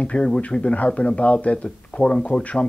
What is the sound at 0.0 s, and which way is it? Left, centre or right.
Speech, left.